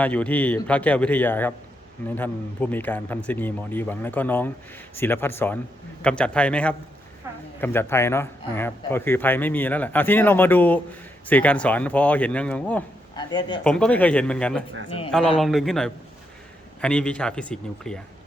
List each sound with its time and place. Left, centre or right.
0.0 s a man's voice: centre
13.1 s speech: centre
13.7 s a man's voice: centre
14.8 s a man's voice: left
15.4 s a man's voice: centre